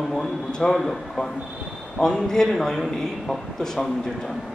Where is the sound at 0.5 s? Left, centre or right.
Centre.